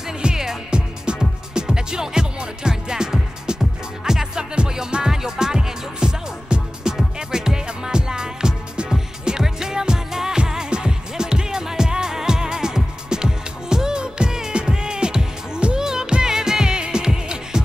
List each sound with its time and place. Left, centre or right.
0.2 s music: right